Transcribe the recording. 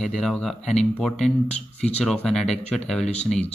दे रहा होगा। An important feature of an adequate evolution is.